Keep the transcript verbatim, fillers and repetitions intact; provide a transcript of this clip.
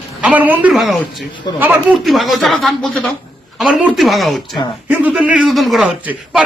আমার মন্দির ভাঙা হচ্ছে, আমার মূর্তি ভাঙা হচ্ছে, বলতে দাও, আমার মূর্তি ভাঙা হচ্ছে, হিন্দুদের নির্যাতন করা হচ্ছে।